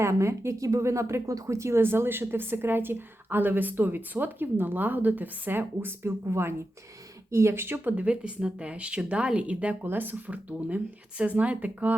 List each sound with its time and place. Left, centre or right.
0.0 s speech: right
7.3 s speech: right
8.0 s speech: right
9.8 s speech: right